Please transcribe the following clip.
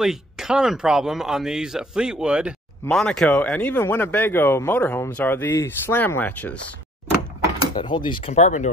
Really common problem on these Fleetwood, Monaco, and even Winnebago motorhomes are the slam latches that hold these compartment doors.